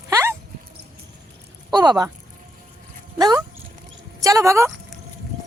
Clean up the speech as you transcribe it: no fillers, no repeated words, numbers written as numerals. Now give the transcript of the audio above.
হ্যাঁ, ও বাবা, দেখো, চলো ভাগো।